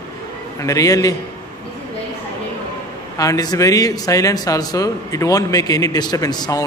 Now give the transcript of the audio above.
And really, This is very silent. And it's very silence also. It won't make any disturbance sound.